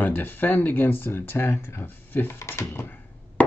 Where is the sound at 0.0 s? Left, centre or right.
Left.